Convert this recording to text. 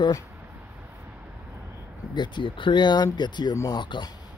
Get your crayon, get your marker.